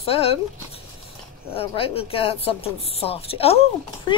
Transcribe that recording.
All right, we've got something soft. Oh,